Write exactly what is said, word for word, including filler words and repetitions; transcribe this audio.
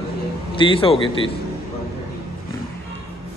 तीस हो गई, तीस।